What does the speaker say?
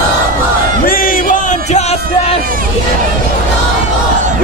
We want justice.